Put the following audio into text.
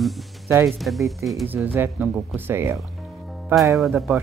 zaista biti izuzetnog ukusa jelo. Pa evo da počnemo.